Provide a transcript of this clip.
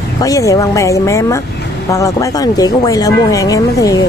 Có giới thiệu bạn bè giùm em á, hoặc là cô bác có anh chị có quay lại mua hàng em á thì.